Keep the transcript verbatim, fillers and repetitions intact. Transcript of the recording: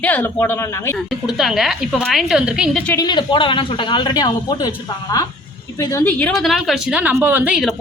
அதில் போடணும்னாங்க, இது கொடுத்தாங்க. இப்போ வாங்கிட்டு வந்திருக்கேன். இந்த செடியில இதை போட வேணாம்னு சொல்லிட்டாங்க. ஆல்ரெடி அவங்க போட்டு வச்சிருக்காங்களாம். இப்போ இது வந்து இருபது நாள் கழிச்சு தான் நம்ம வந்து இதில்.